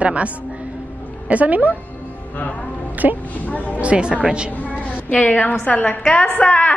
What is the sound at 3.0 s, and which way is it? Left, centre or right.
Speech, right.